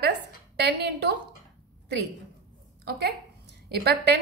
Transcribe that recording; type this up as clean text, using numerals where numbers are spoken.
Is 10 into 3. Okay, இப்போ 10.